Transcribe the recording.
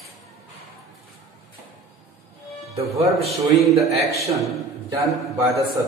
The verb showing the action done by the subject.